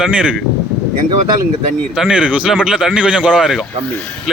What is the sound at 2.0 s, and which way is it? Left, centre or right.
Speech, centre.